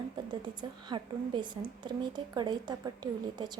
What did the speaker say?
पद्धतीचं हाटून बेसन. तर मी इथे कढई तापत ठेवली, त्याच्या.